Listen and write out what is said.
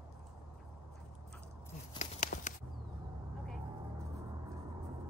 Okay.